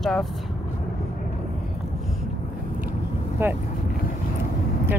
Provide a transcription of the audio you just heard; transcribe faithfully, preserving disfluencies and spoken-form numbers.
Stuff. But